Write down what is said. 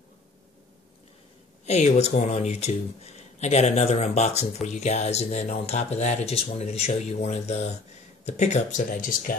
Hey, what's going on YouTube? I got another unboxing for you guys, and then on top of that, I just wanted to show you one of the pickups that I just got.